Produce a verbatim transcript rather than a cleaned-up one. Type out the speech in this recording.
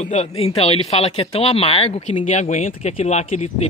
Então, ele fala que é tão amargo que ninguém aguenta, que aquilo lá que ele,